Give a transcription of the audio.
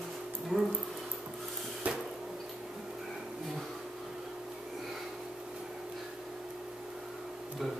But.